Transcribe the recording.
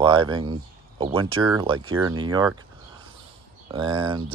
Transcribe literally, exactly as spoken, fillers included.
Surviving a winter like here in New York. And